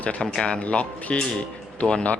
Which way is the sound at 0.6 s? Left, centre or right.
Left.